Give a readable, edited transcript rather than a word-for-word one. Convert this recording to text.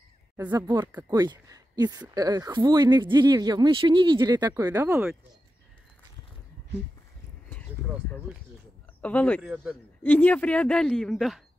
Забор какой из хвойных деревьев. Мы еще не видели такой, да, Володь? Прекрасно выстрижен. Володь, непреодолим. И непреодолим, да.